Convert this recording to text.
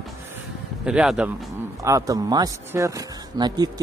Рядом Атом Мастер, напитки.